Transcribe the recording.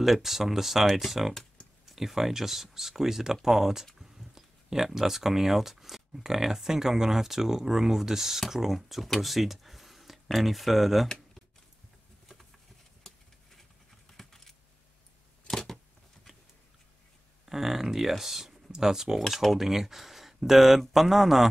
Lips on the side, so if I just squeeze it apart, yeah, that's coming out. Okay, I think I'm gonna have to remove this screw to proceed any further. And yes, that's what was holding it. The banana.